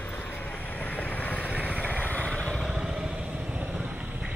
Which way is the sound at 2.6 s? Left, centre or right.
Centre.